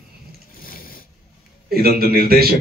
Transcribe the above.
ಇದೊಂದು ನಿರ್ದೇಶಕ.